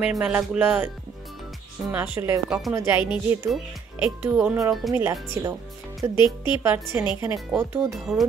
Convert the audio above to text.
মেলাগুলা আসলে কখনো যাইনি যেহেতু একটু অন্যরকমই লাগছিল। তো দেখতেই পাচ্ছেন এখানে কত ধরনের।